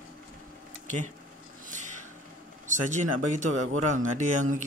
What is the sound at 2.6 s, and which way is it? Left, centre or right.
Speech, right.